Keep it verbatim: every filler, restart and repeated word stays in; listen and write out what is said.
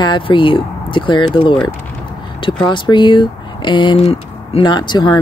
Have for you, declared the Lord, to prosper you and not to harm.